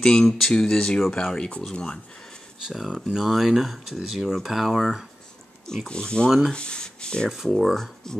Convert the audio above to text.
Anything to the 0 power equals 1. So 9 to the 0 power equals 1. Therefore,